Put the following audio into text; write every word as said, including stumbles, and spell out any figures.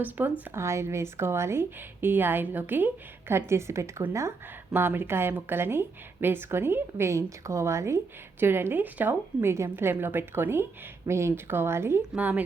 Spoons oil వేసుకోవాలి. ఈ ఆయిల్లోకి కట్ చేసి పెట్టుకున్న మామిడికాయ ముక్కలని వేసుకొని వేయించుకోవాలి. చూడండి, స్టవ్ మీడియం ఫ్లేమ్లో పెట్టుకొని వేయించుకోవాలి. మామిడి.